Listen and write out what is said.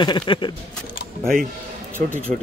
भाई छोटी छोटी।